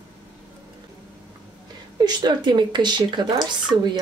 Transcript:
3-4 yemek kaşığı kadar sıvı yağ.